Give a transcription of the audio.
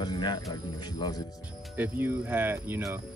Other than that, like, you know, she loves it. If you had, you know,